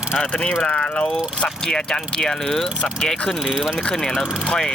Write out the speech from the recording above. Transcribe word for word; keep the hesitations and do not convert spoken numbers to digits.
เอ่อตอนนี้เวลาเราสับเกียร์จานเกียร์หรือสับเกียร์ให้ขึ้นหรือมันไม่ขึ้นเนี่ยเราค่อย